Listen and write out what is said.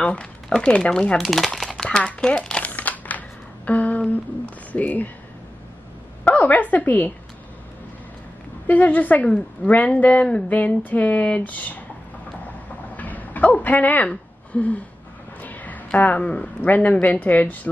Okay, then we have these packets. Let's see. Oh, recipe. These are just like random vintage. Oh, Pan Am. Random vintage.